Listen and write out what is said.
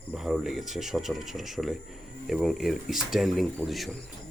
ভালো লেগেছে সচরাচর আসলে, এবং এর স্ট্যান্ডিং পজিশন।